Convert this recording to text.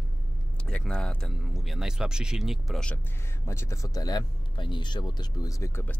Jak na ten, mówię, najsłabszy silnik, proszę. Macie te fotele fajniejsze, bo też były zwykłe, bez